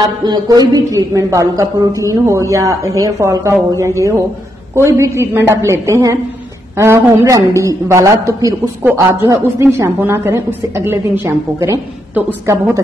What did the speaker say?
आप कोई भी ट्रीटमेंट बालों का, प्रोटीन हो या हेयर फॉल का हो या ये हो, कोई भी ट्रीटमेंट आप लेते हैं होम रेमेडी वाला, तो फिर उसको आप जो है उस दिन शैम्पू ना करें, उससे अगले दिन शैम्पू करें, तो उसका बहुत।